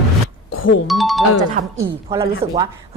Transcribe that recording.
คุ้ม เราจะทำอีก เพราะเรารู้สึกว่า